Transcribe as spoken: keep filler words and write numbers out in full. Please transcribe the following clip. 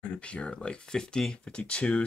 Right up here at like fifty, fifty-two.